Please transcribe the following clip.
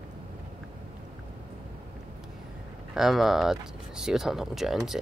啱啊，小童同長者。